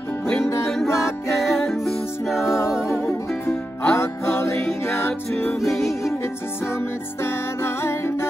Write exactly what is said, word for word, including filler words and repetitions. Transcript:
Wind and rock and snow are calling out to me. It's the summits that I know.